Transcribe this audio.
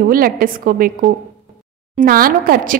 ಲಟ್ಟಿಸ್ಕೋಬೇಕು. ನಾನು ಕರ್ಚಿ.